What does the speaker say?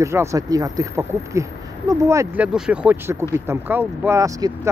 Держался от них, от их покупки. Ну, бывает, для души хочется купить там колбаски.